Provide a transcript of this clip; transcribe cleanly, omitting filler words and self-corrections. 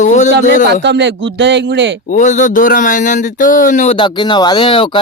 ఊరు చుట్టంలే పక్కంలే గుద్ద తెంగుడే. ఊరు దూరం అయినందుకు నువ్వు దక్కినావు. అదే ఒక.